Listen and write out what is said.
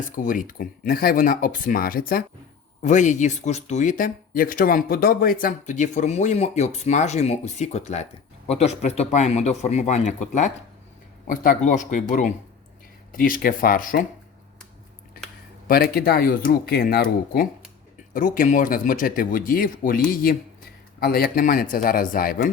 Сковорідку. Нехай вона обсмажиться. Ви її скуштуєте. Якщо вам подобається, тоді формуємо і обсмажуємо усі котлети. Отож, приступаємо до формування котлет. Ось так ложкою беру трішки фаршу. Перекидаю з руки на руку. Руки можна змочити в воді, в олії, але, як на мене, це зараз зайве.